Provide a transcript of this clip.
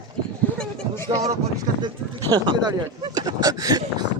আমরা পরিষ্কার দেখছি, তুই দাঁড়িয়ে আছিস।